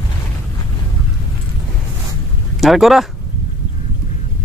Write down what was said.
Nari ko ra.